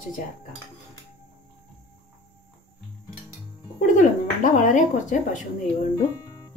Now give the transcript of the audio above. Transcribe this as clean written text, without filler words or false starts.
ചേർക്കാം. കൂടുതലൊന്നും വേണ്ട, വളരെ കുറച്ച് പശു നെയ്യ് വേണ്ടു.